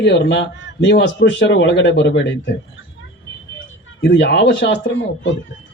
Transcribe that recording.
ಅವ್ರನ್ನ ನೀವು ಅಸ್ಪೃಶ್ಯರು ಒಳಗಡೆ ಬರಬೇಡಿ ಅಂತ ಹೇಳಿ. ಇದು ಯಾವ ಶಾಸ್ತ್ರನೂ ಒಪ್ಪೋದಿಲ್ಲ.